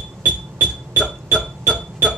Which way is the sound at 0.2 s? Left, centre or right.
Left.